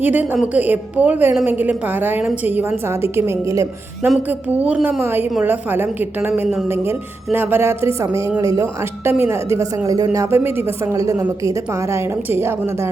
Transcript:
ഇത് നമുക്ക് എപ്പോൾ വേണമെങ്കിലും പാരായണം ചെയ്യുവാൻ സാധിക്കുമെങ്കിലും നമുക്ക് പൂർണ്ണമായുമുള്ള ഫലം കിട്ടണമെന്നുണ്ടെങ്കിൽ നവരാത്രി സമയങ്ങളിലോ അഷ്ടമി ദിവസങ്ങളിലോ നവമി ദിവസങ്ങളിലോ നമുക്ക് ഇത് പാരായണം ചെയ്യാവുന്നതാണ്.